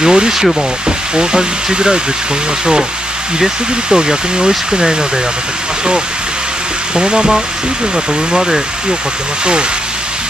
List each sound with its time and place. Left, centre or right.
0.0 s speech: centre
3.3 s speech: centre
7.0 s speech: right